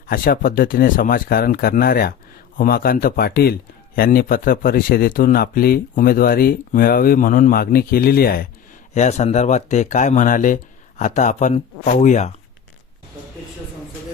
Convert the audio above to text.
अशा पद्धतीने समाजकारण करणाऱ्या उमाकांत पाटील यांनी पत्रपरिषदेतून आपली उमेदवारी मिळावी म्हणून मागणी केलेली आहे. या संदर्भात ते काय म्हणाले, आता आपण पाहूया. प्रत्यक्ष संसदेत.